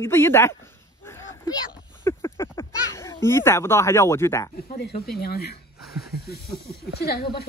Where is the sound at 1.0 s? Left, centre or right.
Centre.